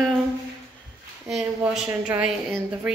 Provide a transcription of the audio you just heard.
And washer and dryer in the